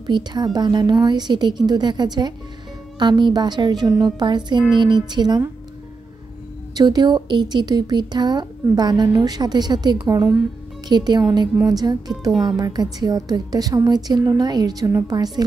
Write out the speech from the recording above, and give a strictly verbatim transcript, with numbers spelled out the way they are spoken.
পিঠা বানানো হয় সেটাই কিন্তু দেখা যায়। আমি বাসার জন্য পার্সেল নিয়ে নিচ্ছিলাম। যদিও এই চিতই পিঠা বানানোর সাথে সাথে গরম খেতে অনেক মজা, কিন্তু আমার কাছে অত একটা সময় ছিল না, এর জন্য পার্সেল।